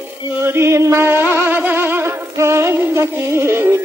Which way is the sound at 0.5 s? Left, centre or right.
Right.